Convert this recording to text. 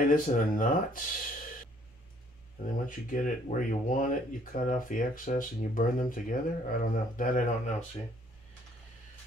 This in a knot, and then once you get it where you want it, you cut off the excess and you burn them together. I don't know. That I don't know, see?